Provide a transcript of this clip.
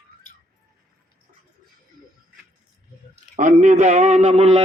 అన్ని దానముల.